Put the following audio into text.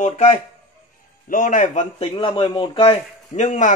Một cây. Lô này vẫn tính là 11 cây, nhưng mà.